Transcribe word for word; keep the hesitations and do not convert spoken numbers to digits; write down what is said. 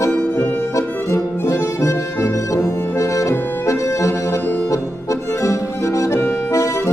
(no speech)